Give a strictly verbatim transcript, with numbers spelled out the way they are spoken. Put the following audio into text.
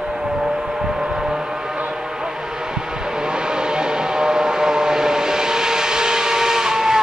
(no speech)